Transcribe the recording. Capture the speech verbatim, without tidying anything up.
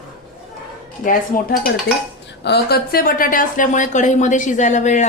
Gas मोठा करते. कच्चे बटाटे असल्यामुळे कढईमध्ये शिजायला वेळ.